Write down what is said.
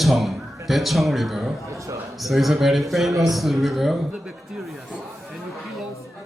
Daecheong River. So it's a very famous river. The bacteria and you kill also.